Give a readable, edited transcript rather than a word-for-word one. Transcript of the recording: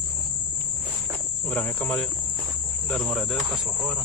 Orangnya kemarin dari ngora tas lohor.